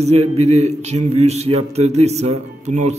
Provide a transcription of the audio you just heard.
Size biri cin büyüsü yaptırdıysa bunu